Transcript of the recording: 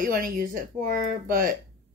You want to use it for, but